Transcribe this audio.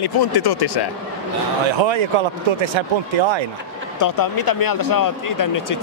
Eli puntti tutisee. HJK:lla tutisee puntti aina. Mitä mieltä sä oot itse nyt sit?